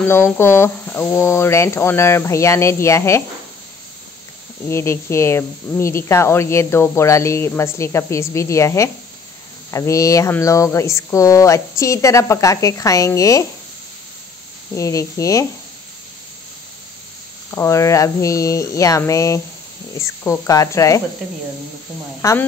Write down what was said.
लोगों को वो रेंट ओनर भैया ने दिया है। ये देखिए मीरी का और ये दो बोराली मछली का पीस भी दिया है। अभी हम लोग इसको अच्छी तरह पका के खाएंगे। ये देखिए, और अभी यहाँ में इसको काट रहा है। हम।